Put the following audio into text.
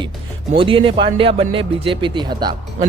મોદી અને પાંડ્યા બંને બીજેપીથી હતા.